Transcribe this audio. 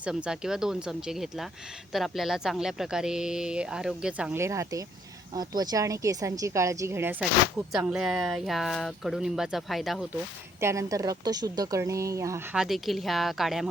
चमचा किंवा 2 चमचे घेतला तर आपल्याला चांगल्या प्रकारे आरोग्य चांगले राहते. त्वचा आणि केसांची काळजी घेण्यासाठी खूप चांगल्या ह्या कडुनिंबाचा फायदा होतो. त्यानंतर रक्त शुद्ध करणे हा देखील ह्या काढ्यामध्ये.